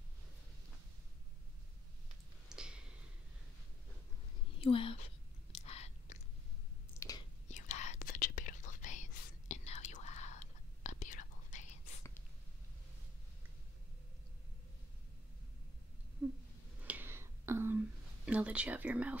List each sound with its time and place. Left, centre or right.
2.5 s a sound: centre
4.6 s a sound: centre
5.7 s chewing: left
7.0 s whispering: centre
7.4 s whispering: left
16.8 s whispering: centre